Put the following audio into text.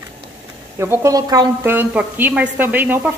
Eu vou colocar um tanto aqui, mas também não pra